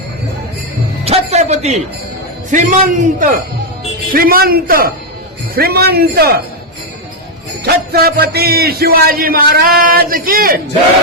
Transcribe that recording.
Chhatrapati Shrimant Shrimant Shrimant Chhatrapati Shivaji Maharaj की.